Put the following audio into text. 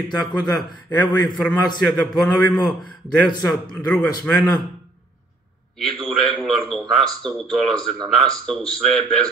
Tako da, evo informacija da ponovimo, deca, druga smena. Idu regularno u nastavu, dolaze na nastavu, sve je